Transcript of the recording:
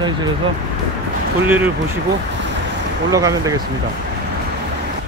화장실에서 볼일을 보시고 올라가면 되겠습니다.